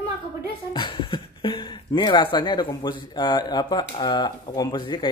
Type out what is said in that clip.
Malah kepedesan. Ini rasanya ada komposisi komposisi kayak.